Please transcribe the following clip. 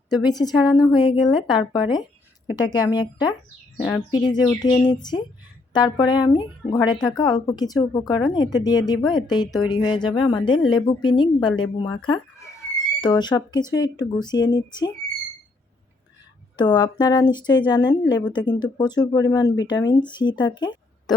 তো বিচি ছাড়ানো হয়ে গেলে তারপরে এটাকে আমি একটা ফ্রিজে উঠিয়ে নিচ্ছি। তারপরে আমি ঘরে থাকা অল্প কিছু উপকরণ এতে দিয়ে দিব, এতেই তৈরি হয়ে যাবে আমাদের লেবু পিনিক বা লেবু মাখা। তো সব কিছু একটু গুছিয়ে নিচ্ছি। তো আপনারা নিশ্চয়ই জানেন লেবুতে কিন্তু প্রচুর পরিমাণ ভিটামিন সি থাকে। তো